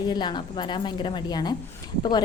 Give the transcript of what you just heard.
അപ്പോൾ വരാൻ ഭയങ്കര മടിയാണ്. അപ്പോൾ കുറേ.